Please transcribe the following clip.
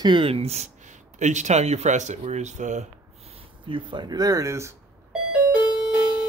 Tunes each time you press it. Where's the viewfinder? There it is.